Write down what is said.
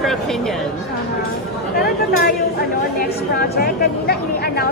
Her opinion. Meron ba tayong next project? Kanina ini-announce.